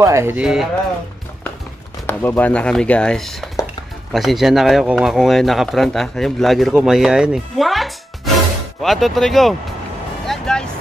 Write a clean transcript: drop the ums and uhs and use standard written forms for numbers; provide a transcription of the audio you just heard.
Eh, di. Nababa na kami, guys. Pasensya na kayo kung ako ngayon naka-front ah. Kasi vlogger ko mahihayin eh. What? 1, 2, 3, go! Ayan guys.